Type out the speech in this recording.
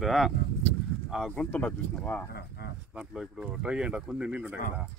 ఆ గుంత ఉండదు చూసినావా, దాంట్లో ఇప్పుడు డ్రై అయ్యింది కొన్ని నీళ్ళు ఉన్నాయి కదా.